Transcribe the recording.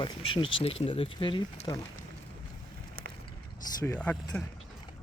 Bakayım şunun içindekini de döküvereyim. Tamam. Suyu aktı.